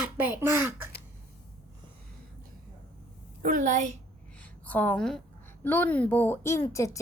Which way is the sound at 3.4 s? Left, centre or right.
Right.